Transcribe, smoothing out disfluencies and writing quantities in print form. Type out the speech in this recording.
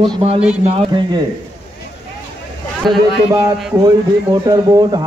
मालिक नाव देंगे। बजे के बाद कोई भी मोटर बोट।